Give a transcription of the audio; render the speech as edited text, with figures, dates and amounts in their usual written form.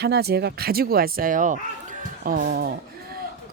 하나 제가 가지고 왔어요.